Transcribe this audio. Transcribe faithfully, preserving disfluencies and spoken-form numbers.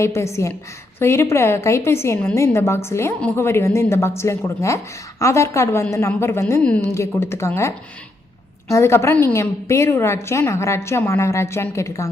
கைபேசி எண். ஸோ இருப்பிட கைபேசி எண் வந்து இந்த பாக்ஸ்லேயும், முகவரி வந்து இந்த பாக்ஸ்லேயும் கொடுங்க. ஆதார் கார்டு வந்து நம்பர் வந்து இங்கே கொடுத்துக்கோங்க. அதுக்கப்புறம் நீங்கள் பேரூராட்சியா, நகராட்சியா, மாநகராட்சியான்னு கேட்டிருக்காங்க.